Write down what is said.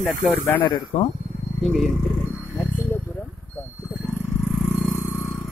இந்த இடத்துல ஒரு பேனர் இருக்கும். நீங்கள் நரசிங்கபுரம்.